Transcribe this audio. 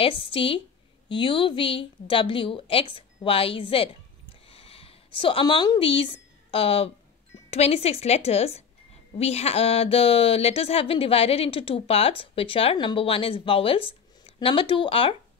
S, T, U, V, W, X, Y, Z. So among these 26 letters, the letters have been divided into two parts, which are number one is vowels, number two are